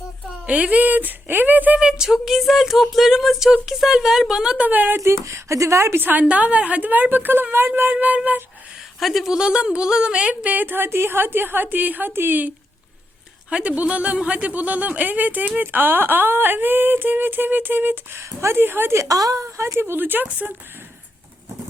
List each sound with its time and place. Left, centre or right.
0.4 s a sound: right
0.8 s speech: right
1.8 s a woman's voice: centre
2.0 s a woman's voice: centre
4.5 s speech: right
4.9 s a woman's voice: right
6.2 s speech: right
7.9 s a sound: right
9.0 s speech: centre
9.3 s speech: centre; by 12.5 s right
13.5 s speech: right
18.9 s a woman's voice: right
19.8 s speech: right